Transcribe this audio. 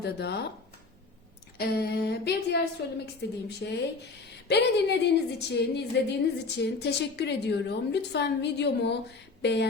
Da bir diğer söylemek istediğim şey, beni dinlediğiniz için, izlediğiniz için teşekkür ediyorum. Lütfen videomu beğen.